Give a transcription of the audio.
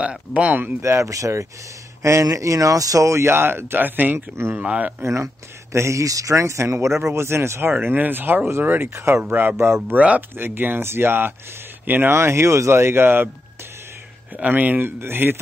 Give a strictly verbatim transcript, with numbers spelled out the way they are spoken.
Boom, the adversary. And, you know, so Yah, I think, I, you know, that he strengthened whatever was in his heart. And his heart was already corrupt against Yah. You know, he was like, uh, I mean, he